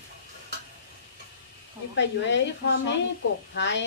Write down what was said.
Đi phải dưới khó mấy cột thái.